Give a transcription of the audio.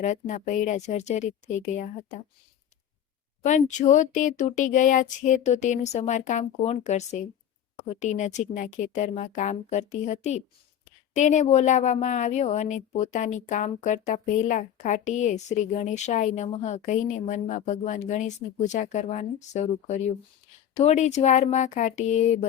રથના પૈડા જર્જરિત થઈ ગયા હતા. પણ જો તે તૂટી ગયા છે તો તેનું સમારકામ કોણ કરશે? ખોટી નજીકના ખેતરમાં કામ કરતી હતી. તેને બોલાવવામાં આવ્યો અને પોતાની કામ કરતા પહેલા ખાટીએ શ્રી ગણેશાય નમઃ કહીને મનમાં ભગવાન ગણેશની પૂજા કરવાનું શરૂ કર્યું. થોડી જ વારમાં ખાટીએ